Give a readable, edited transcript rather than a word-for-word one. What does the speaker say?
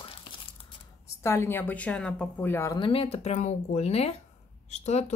Стали необычайно популярными. Это прямоугольные. Что я тут?